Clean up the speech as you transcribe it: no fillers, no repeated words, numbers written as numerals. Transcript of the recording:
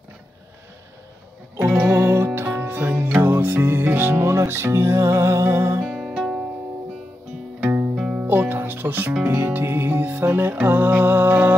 Όταν θα νιώθεις μοναξιά, όταν στο σπίτι θα είναι.